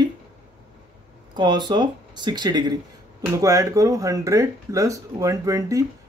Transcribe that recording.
Cos of 60 degree. दोनों को add करो, 100 प्लस 120।